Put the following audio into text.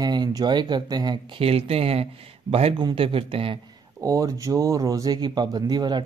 हैं, एंजॉय करते हैं, खेलते हैं, बाहर घूमते फिरते हैं। और जो रोज़े की पाबंदी वाला।